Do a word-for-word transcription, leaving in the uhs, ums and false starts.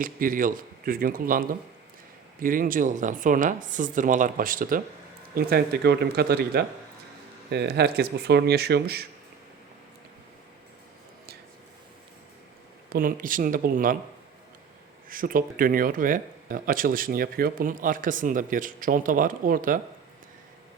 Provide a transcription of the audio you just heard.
İlk bir yıl düzgün kullandım. Birinci yıldan sonra sızdırmalar başladı. İnternette gördüğüm kadarıyla herkes bu sorunu yaşıyormuş. Bunun içinde bulunan şu top dönüyor ve açılışını yapıyor. Bunun arkasında bir conta var. Orada